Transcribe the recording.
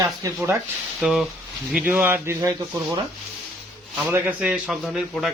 আজকের প্রোডাক্ট। তো ভিডিও আর দীর্ঘায়িত করব না। আমাদের কাছে সব ধরনের প্রোডাক্ট।